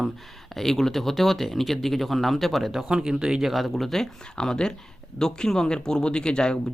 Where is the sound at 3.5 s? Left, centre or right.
Centre.